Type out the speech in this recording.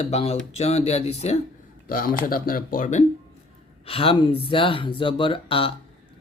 বাংলা উচ্চারণ দেওয়া দিছে, তো আমার সাথে আপনারা পড়বেন। হামজা জবর আ।